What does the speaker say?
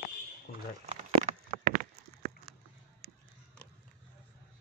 Kum zai.